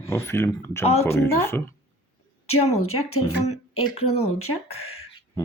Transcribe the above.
O film cam Altında koruyucusu. Cam olacak. Telefonun ekranı olacak.